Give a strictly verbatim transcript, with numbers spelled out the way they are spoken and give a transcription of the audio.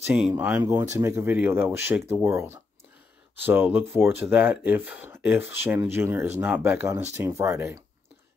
Team, I'm going to make a video that will shake the world. So look forward to that if, if Shannon Junior is not back on his team Friday.